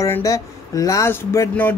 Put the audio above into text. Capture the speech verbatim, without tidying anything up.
है। Last but not.